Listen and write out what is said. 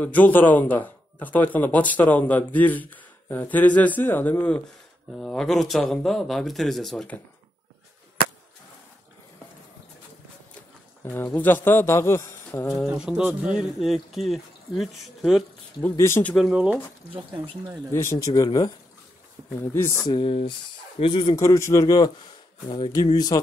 Жол тарабында, тактап айтканда, батыш тарабында бир терезеси, ал эми огород жагында дагы бир терезеси бар экен. Бул жакта дагы ошондо бир, эки, үч, төрт, бул бешинчи бөлмө болобу? Бул жакта эми ушундай эле. Бешинчи бөлмө. Биз өзүбүздүн көрүүчүлөргө ким үй.